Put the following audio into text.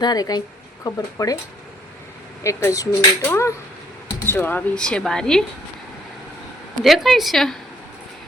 વધારે કંઈ ખબર પડે. એક જ મિનિટ હો. જો, આવી છે બારી, દેખાય છે.